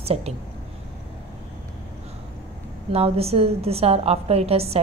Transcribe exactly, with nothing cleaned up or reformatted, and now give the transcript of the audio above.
Setting. Now this is this are after it has set.